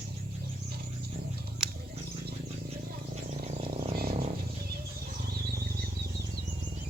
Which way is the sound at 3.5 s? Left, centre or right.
Right.